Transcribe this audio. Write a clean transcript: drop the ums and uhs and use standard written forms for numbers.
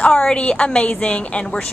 Already amazing, and we're